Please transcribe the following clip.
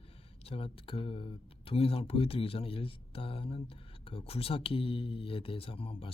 제가 그 동영상을 보여드리기 전에 일단은 그 굴삭기에 대해서 한번